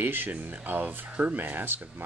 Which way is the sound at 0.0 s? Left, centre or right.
Right.